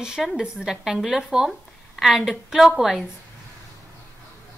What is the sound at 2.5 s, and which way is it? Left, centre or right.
Speech, centre.